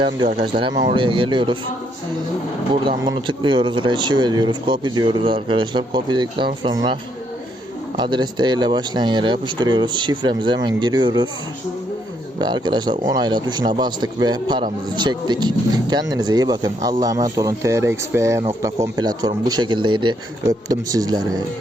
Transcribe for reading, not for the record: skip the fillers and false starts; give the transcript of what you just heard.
Diyor arkadaşlar. Hemen oraya geliyoruz. Buradan bunu tıklıyoruz. Receive diyoruz. Copy diyoruz arkadaşlar. Copy dedikten sonra adres ile başlayan yere yapıştırıyoruz. Şifremizi hemen giriyoruz. Ve arkadaşlar, onayla tuşuna bastık ve paramızı çektik. Kendinize iyi bakın. Allah'a emanet olun. trxpe.com platformu bu şekildeydi. Öptüm sizleri.